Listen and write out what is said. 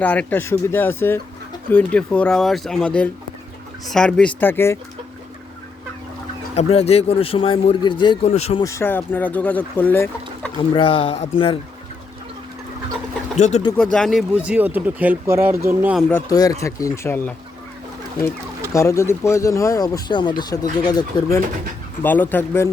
আরেকটা সুবিধা আছে, 24 আওয়ার্স আমাদের সার্ভিস থাকে। আপনারা যে কোনো সময় মুরগির যে কোনো সমস্যায় আপনারা যোগাযোগ করলে আমরা আপনার যতটুকু জানি বুঝি অতটুকু হেল্প করার জন্য আমরা তৈরি থাকি ইনশাআল্লাহ। কারো যদি প্রয়োজন হয় অবশ্যই আমাদের সাথে যোগাযোগ করবেন। ভালো থাকবেন।